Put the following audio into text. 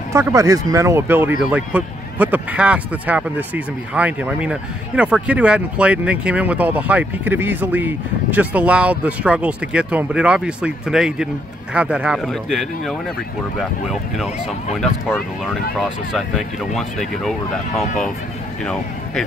Talk about his mental ability to like put the past that's happened this season behind him. I mean, you know, for a kid who hadn't played and then came in with all the hype, he could have easily just allowed the struggles to get to him, but it obviously today didn't have that happen. Yeah, it did, and, you know, and every quarterback will, you know, at some point. That's part of the learning process, I think. You know, once they get over that hump of, you know, hey,